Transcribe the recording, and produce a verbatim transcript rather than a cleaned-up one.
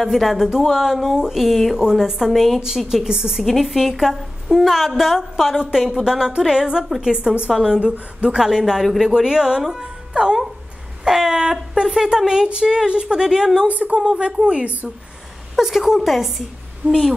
Virada do ano e, honestamente, o que que isso significa? Nada para o tempo da natureza, porque estamos falando do calendário gregoriano. Então, é, perfeitamente a gente poderia não se comover com isso. Mas o que acontece? Meu